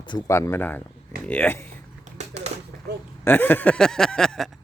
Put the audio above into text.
ทุกวันไม่ได้หรอกเย้